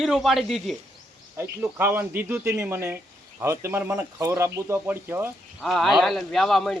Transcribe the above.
ખીરું પાડી દીધી. એટલું ખાવાનું દીધું તમે મને, હવે તમારે મને ખવડાવવું તો પડશે હો. હા, હાલ હાલ, વ્યાવા મણ.